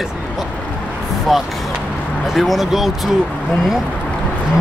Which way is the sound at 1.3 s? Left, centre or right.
Centre.